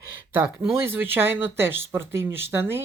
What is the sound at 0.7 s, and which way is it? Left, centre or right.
Speech, right.